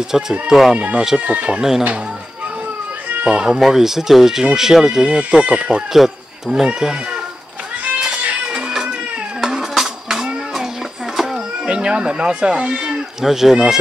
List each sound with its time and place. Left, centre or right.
0.1 s speech: centre
0.7 s speech: right
1.6 s speech: centre
3.3 s speech: centre
5.4 s speech: right
5.9 s speech: centre
8.5 s cat: centre
9.4 s a sound: centre
11.6 s speech: right